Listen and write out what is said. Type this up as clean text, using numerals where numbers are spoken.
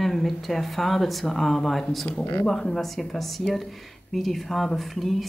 Mit der Farbe zu arbeiten, zu beobachten, was hier passiert, wie die Farbe fließt.